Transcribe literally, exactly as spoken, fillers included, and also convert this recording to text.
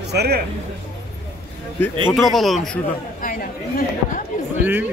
Sarı. Bir fotoğraf alalım şuradan. Aynen. İyiyim.